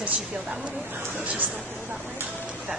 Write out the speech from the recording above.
Does she feel that way? Does she still feel that way? That